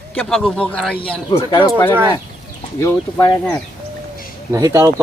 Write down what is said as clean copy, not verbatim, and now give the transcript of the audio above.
કે પગ ઊભો કરો યાર. કરવું પડે ને, જોવું તો પડે ને. નહીં તારો.